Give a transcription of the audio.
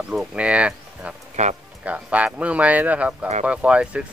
ลูกแน่ครับ ครับ ก็ฝากมือใหม่นะครับ ก็ ครับ ค่อยๆศึก